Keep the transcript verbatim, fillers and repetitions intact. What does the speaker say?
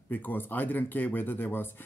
Because I didn't care whether there was.